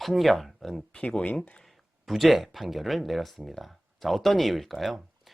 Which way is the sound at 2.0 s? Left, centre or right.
Centre.